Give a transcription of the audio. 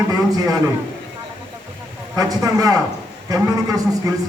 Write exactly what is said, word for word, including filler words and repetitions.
ఏం చేయాలి? ఖచ్చితంగా కమ్యూనికేషన్ స్కిల్స్.